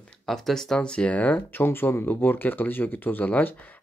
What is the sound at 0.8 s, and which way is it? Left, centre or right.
Speech, left.